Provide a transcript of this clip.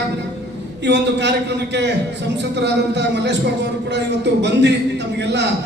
ಈ ಒಂದು ಕಾರ್ಯಕ್ರಮಕ್ಕೆ ಸಂಸದರಾದಂಥ ಮಲ್ಲೇಶ್ ಬಾಬು ಅವರು ಕೂಡ ಇವತ್ತು ಬಂದು ತಮಗೆಲ್ಲ.